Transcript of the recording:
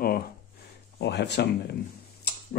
Or have some.